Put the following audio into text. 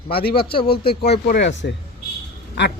মাদি বাচ্চা বলতে কয় পরে আছে? 8।